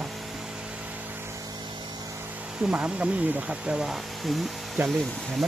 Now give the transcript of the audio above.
คือหมากมันก็มีอยู่ดอกครับ แต่ว่าผมจะเร่งให้มัน